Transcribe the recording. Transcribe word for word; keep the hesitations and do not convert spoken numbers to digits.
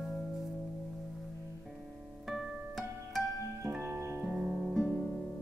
(no speech)